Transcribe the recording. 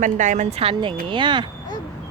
บันไดมันชันอย่างนี้ย